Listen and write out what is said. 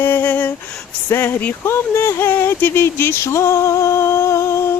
Все гріховне геть відійшло.